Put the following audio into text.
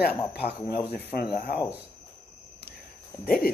Out my pocket when I was in front of the house. They didn't.